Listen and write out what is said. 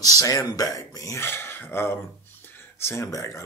Sandbag me. Sandbag. I